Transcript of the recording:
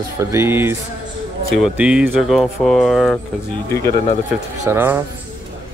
For these, see what these are going for, because you do get another 50% off.